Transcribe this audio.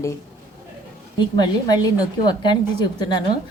మీకు మళ్ళీ మళ్ళీ నొక్కి ఒక్కడి నుంచి చెప్తున్నాను.